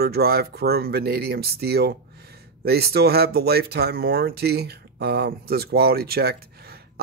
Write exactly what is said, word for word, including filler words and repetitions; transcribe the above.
Drive, chrome vanadium steel. They still have the lifetime warranty. Um, says quality checked.